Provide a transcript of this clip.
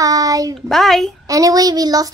Bye. Bye. Anyway, we lost.